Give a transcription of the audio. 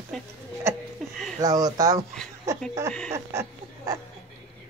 La botamos.